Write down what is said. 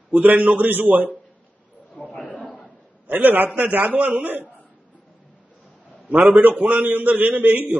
કૂતરાની નોકરી શું હોય? એટલે રાતના જાગવાનું ને. મારો બેટો ખૂણાની અંદર જઈને બેસી ગયો.